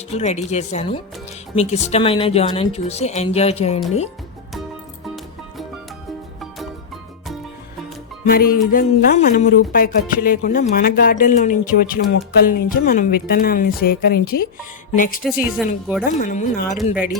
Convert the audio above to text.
Ready చేశాను. మీకు ఇష్టమైన జోనని చూసి ఎంజాయ్ చేయండి. మరి ఈ విధంగా మనము రూపాయి ఖర్చు లేకుండా మన గార్డెన్లో నుంచి వచ్చిన మొక్కల నుంచి మనం విత్తనాలని సేకరించి నెక్స్ట్ సీజన్కి కూడా మనము నారుని రెడీ.